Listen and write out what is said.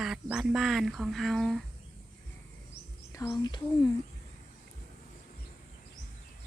าศบ้านๆของเฮา ท้องทุ่ง